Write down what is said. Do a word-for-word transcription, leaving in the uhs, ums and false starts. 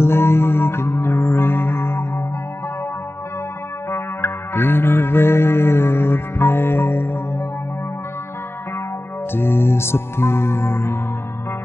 Lake in the rain, in a veil of pain, disappearing.